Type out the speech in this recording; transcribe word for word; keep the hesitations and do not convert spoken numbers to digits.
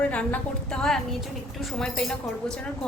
রান্না করতে হয়, আমি এই জন্য একটু সময় পাই না ঘর গোছানোর।